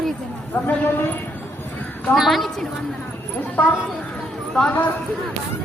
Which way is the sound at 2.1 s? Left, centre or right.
Centre.